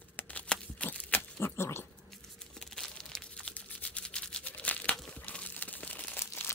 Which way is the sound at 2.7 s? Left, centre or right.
Centre.